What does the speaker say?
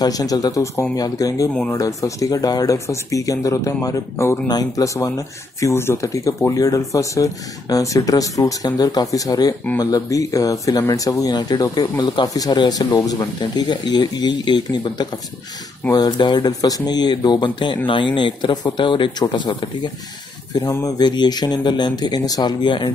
चलता है तो उसको हम याद करेंगे मोनोडेल्फस, ठीक है। डायडेल्फस पी के अंदर होता है हमारे और 9+1 फ्यूज्ड होता है, ठीक है। पॉलीएडेल्फस सिट्रस फ्रूट्स के अंदर काफी सारे मतलब भी फिलामेंट्स है वो यूनाइटेड होकर मतलब काफी सारे ऐसे लोब्स बनते हैं, ठीक है। ये यही एक नहीं बनता, काफी। डायडेल्फस में ये दो बनते हैं, 9 एक तरफ होता है और एक छोटा सा होता है, ठीक है। फिर हम variation in the length in Salvia and